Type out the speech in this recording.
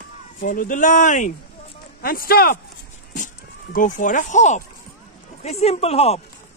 Follow the line and stop. Go for a hop, a simple hop.